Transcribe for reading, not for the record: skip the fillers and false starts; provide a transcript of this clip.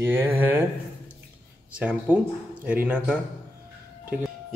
ये है shampoo arena का, ठीक है।